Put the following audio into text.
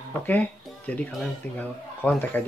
Oke, jadi kalian tinggal kontak aja.